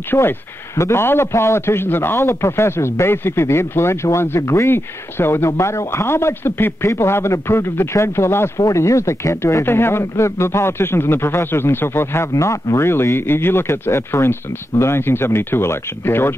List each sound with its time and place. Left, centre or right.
0.1 s speech: left